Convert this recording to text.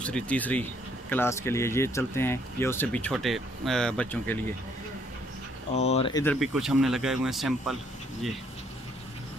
दूसरी तीसरी क्लास के लिए ये चलते हैं, ये उससे भी छोटे बच्चों के लिए। और इधर भी कुछ हमने लगाए हुए हैं सैंपल ये।